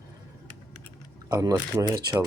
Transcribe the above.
Anlatmaya çalıştım.